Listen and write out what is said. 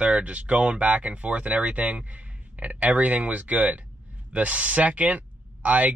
Just going back and forth and everything was good. The second I